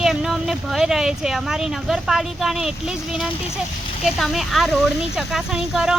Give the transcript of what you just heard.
એમનો અમને ભય રહે છે. અમારી નગરપાલિકાને એટલી જ વિનંતી છે કે તમે આ રોડની ચકાસણી કરો.